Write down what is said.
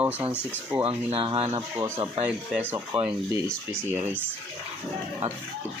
2006 po ang hinahanap ko sa 5 peso coin BSP series. At